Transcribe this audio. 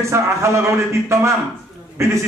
आँखा लगाउने ती तमाम विदेशी।